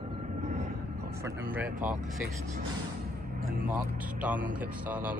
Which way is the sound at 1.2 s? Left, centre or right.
Centre.